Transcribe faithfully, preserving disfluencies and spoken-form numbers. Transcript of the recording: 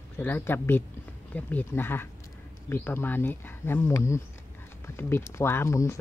เสร็จแล้วจะบิดจะบิดนะคะ บิดประมาณนี้แล้วหมุน พอจะบิดขวาหมุน